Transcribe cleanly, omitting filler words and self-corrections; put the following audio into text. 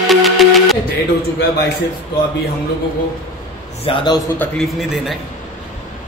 Dead हो चुका है बाइसेप्स, तो अभी हम लोगों को ज़्यादा उसको तकलीफ नहीं देना है।